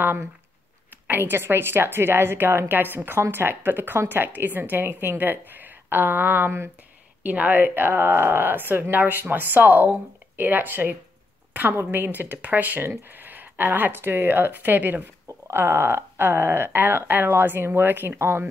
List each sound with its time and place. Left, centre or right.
0.0 s a woman's voice: right